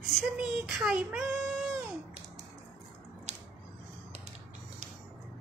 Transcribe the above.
ชะนีไข่แม่